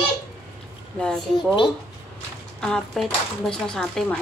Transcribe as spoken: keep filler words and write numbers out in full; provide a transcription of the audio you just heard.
Lah, engko ape tak tumbasno sate, Mak.